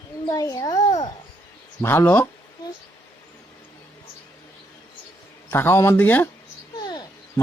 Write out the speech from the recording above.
ভালো। তাকাও আমার দিকে।